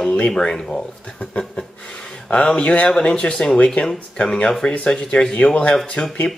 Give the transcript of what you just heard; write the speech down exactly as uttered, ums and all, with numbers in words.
Libra involved. um, you have an interesting weekend coming up for you, Sagittarius. You will have two people.